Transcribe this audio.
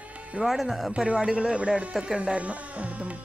ഒരുപാട് പരിപാടികൾ ഇവിടെ അടുത്തൊക്കെ ഉണ്ടായിരുന്നു. അടുത്തും.